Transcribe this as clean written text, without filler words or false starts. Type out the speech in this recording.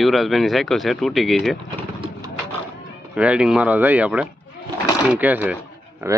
યુવરાજભાઈની cycle છે, તૂટી ગઈ છે. વેલ્ડિંગ મારવા જઈએ આપણે. શું કહે છે?